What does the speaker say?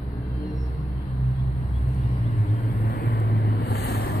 (no speech)